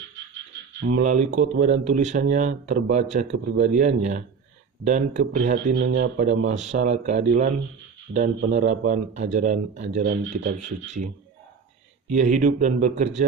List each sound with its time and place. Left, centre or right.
0.8 s speech: right
6.4 s speech: right
12.1 s speech: right